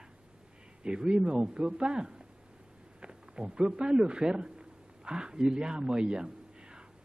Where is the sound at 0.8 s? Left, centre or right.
Centre.